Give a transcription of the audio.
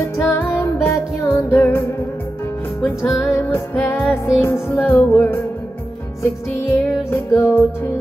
A time back yonder when time was passing slower, 60 years ago.